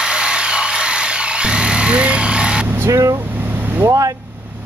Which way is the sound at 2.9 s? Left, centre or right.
Right.